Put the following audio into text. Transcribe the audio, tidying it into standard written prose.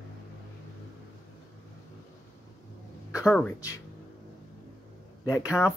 Courage. That confidence.